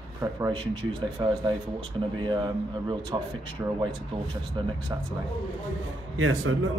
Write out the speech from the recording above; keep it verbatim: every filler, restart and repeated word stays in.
Preparation Tuesday, Thursday for what's going to be um, a real tough fixture away to Dorchester next Saturday. Yeah, so.